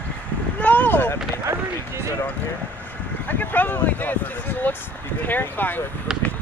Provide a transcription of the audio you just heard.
No! I already did it. On here. I could probably do it, just it looks terrifying.